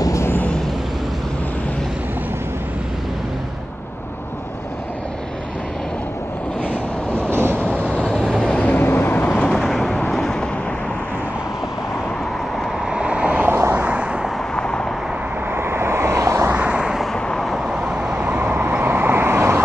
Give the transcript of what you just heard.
(no speech)